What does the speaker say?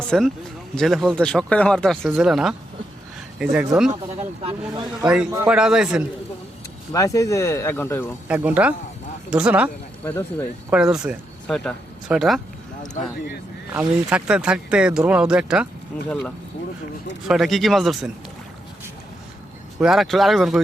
আছেন জেলে বলতে শখ করে মারতে আসছে, জেলে না। এই যে একজন ভাই, কয়টা যাইছেন? ভাই সেই যে 1 ঘন্টা হইব। 1 ঘন্টা ধরছে না? ভাই ধরছি ভাই। কয়টা ধরছে? 6টা। 6টা? আমি থাকতে থাকতে ধরবো না ওদের একটা। ইনশাল্লাহ। 6টা কি কি মাছ ধরছেন? ওই আরেকজন কই?